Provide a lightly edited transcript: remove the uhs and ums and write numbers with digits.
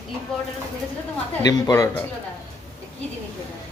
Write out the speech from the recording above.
ডিম পরোটা ঢুকেছিল তো মাথায়, ডিম পরোটা। ছিল না কি জিনিস এটা।